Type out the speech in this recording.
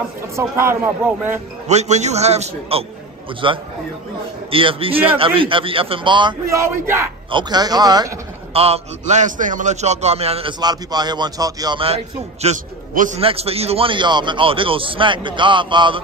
I'm so proud of my bro, man. When you have, oh, what'd you say? EFB shit? Every effing bar? We all we got. Okay, all right. Last thing, I'm gonna let y'all go. I mean, there's a lot of people out here want to talk to y'all, man. Just what's next for either one of y'all, man? Oh, they go smack the Godfather.